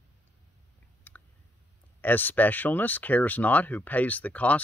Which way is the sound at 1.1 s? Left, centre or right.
Left.